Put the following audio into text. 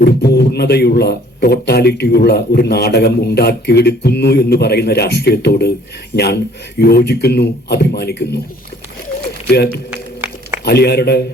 ഒരു പൂർണ്ണതയുള്ള ടോട്ടാലിറ്റിയുള്ള ഒരു നാടകം ഉണ്ടാക്കിയെടുക്കുന്നു എന്ന് പറയുന്ന രാഷ്ട്രീയത്തോട് ഞാൻ യോജിക്കുന്നു, അഭിമാനിക്കുന്നു. അലിയാരുടെ